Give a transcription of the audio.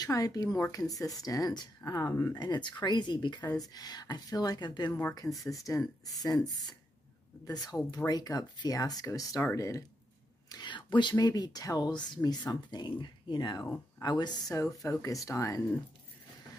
Try to be more consistent. And it's crazy because I feel like I've been more consistent since this whole breakup fiasco started, which maybe tells me something, you know. I was so focused on